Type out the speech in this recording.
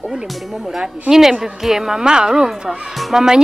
Ubundi murimo murampisha. Nyine mbibwiye mama, urumva mama.